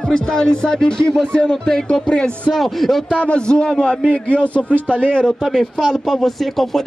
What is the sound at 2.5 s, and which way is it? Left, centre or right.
Speech, centre.